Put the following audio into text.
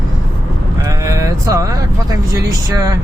Co, no jak potem widzieliście,